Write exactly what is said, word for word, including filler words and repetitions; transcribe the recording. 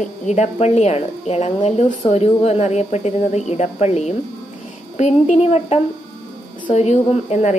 ഇടപ്പള്ളിയാണ്. എളങ്ങല്ലൂർ സ്വരൂപം എന്നറിയപ്പെട്ടിരുന്നത് ഇടപ്പള്ളിയും പിണ്ടിനിവട്ടം സ്വരൂപം എന്നറിയ